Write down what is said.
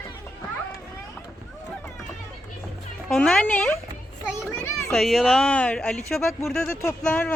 Onlar ne? Sayıları. Sayılar. Aliço bak, burada da toplar var.